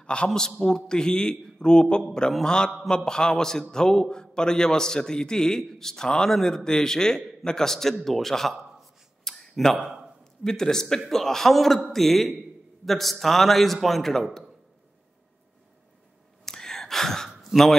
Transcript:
Aham spurtihi rupa brahmatma bhava siddhau paryavasyati iti sthana nirdeshe na kaschid doshaha. Now, with respect to aham vritti, that sthana is pointed out. Now I